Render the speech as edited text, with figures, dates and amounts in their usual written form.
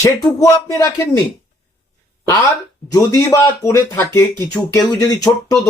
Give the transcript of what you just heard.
সেটুকু আপনি রাখেননি। আর যদি বা করে থাকে কিছু, কেউ যদি ছোট্ট।